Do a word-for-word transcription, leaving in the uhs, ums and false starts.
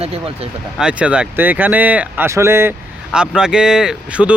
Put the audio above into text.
অনেকেই বলছে এই কথা। আচ্ছা যাক, তো এখানে আসলে আপনাকে শুধু।